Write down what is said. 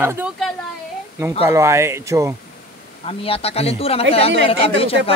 Nunca lo ha hecho. Nunca lo ha hecho. A mí hasta calentura me está dando ver esta bicha.